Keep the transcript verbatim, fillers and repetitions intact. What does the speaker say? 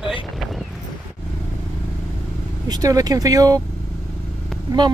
You still looking for your mum?